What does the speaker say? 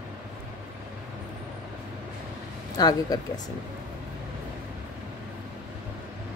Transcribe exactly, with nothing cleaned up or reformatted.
आगे करके ऐसे।